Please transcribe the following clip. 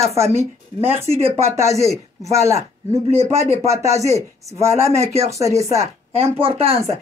La famille, merci de partager. Voilà, n'oubliez pas de partager. Voilà mes cœurs, c'est de ça. Importance.